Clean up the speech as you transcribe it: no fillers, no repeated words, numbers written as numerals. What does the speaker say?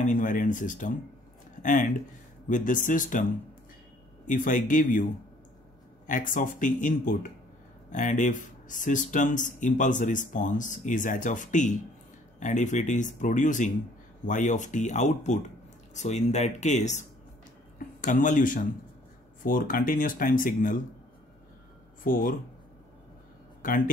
Invariant system, and with this system, if I give you x of t input and if system's impulse response is h of t and if it is producing y of t output, so in that case convolution for continuous time signal, for continuous